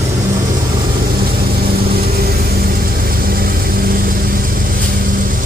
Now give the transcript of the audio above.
(no speech)